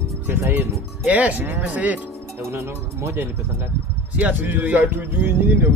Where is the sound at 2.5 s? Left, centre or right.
Right.